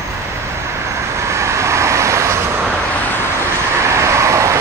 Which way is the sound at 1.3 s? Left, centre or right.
Right.